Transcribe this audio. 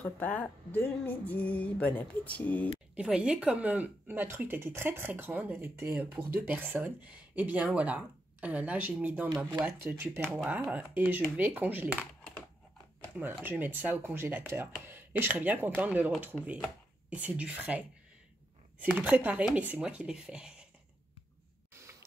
Repas de midi, bon appétit. Et voyez comme ma truite était très très grande, elle était pour deux personnes. Et bien voilà, là j'ai mis dans ma boîte Tupperware et je vais congeler. Voilà, je vais mettre ça au congélateur et je serai bien contente de le retrouver. Et c'est du frais, c'est du préparé, mais c'est moi qui l'ai fait.